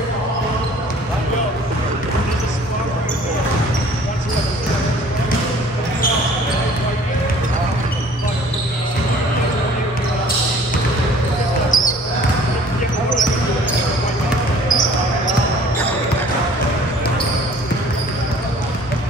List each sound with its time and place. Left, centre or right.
11.7 s basketball bounce: left